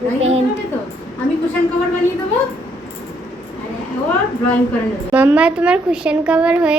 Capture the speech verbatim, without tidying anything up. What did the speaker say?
Drawing করতে হবে তো, আমি কুশন কভার বানিয়ে দেবো আর ও ড্রয়িং করে নেবে। মাম্মা, তোমার কুশন কভার হয়ে।